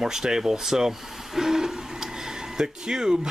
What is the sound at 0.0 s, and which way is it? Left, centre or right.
Speech, centre.